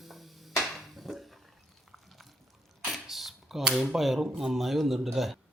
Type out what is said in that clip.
കായും പയറും നന്നായി വന്നിട്ടുണ്ട് അല്ലേ?